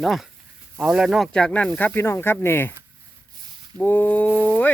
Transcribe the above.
เนาะเอาละนอกจากนั้นครับพี่น้องครับนี่ บุย